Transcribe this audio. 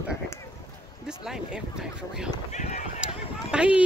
Everything. This lighting everything for real. Bye.